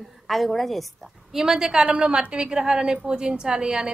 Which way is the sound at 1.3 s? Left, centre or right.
Centre.